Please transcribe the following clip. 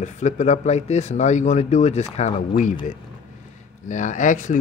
Flip it up like this, and all you're going to do is just kind of weave it. Now, I actually